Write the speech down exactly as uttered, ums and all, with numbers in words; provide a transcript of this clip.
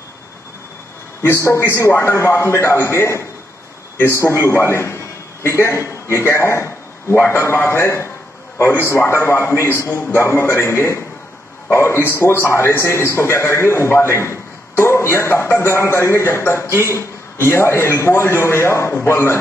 इसको किसी water bath में डाल के इसको भी उबालेंगे। ठीक है, ये क्या है, वाटर बाथ है, और इस वाटर बाथ में इसको गर्म करेंगे और इसको सहारे से इसको क्या करेंगे, उबालेंगे। तो यह तब तक गर्म करेंगे जब तक कि यह एल्कोहल जो है यह उबल ना।